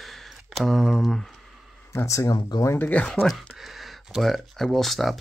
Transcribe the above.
Not saying I'm going to get one, but I will stop.